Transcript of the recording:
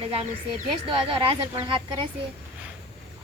જવાનું છે ભેંસ દોવા. જો રાજલ પણ હાથ કરે છે.